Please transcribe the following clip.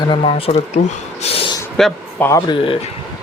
এখানে মাংসটা একটু, বাপরে।